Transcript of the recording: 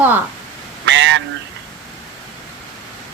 พ่อ แม่น